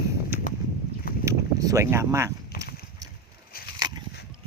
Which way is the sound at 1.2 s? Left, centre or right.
Right.